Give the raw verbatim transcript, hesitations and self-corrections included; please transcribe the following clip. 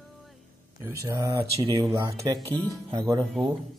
Eu já tirei o lacre aqui, agora vou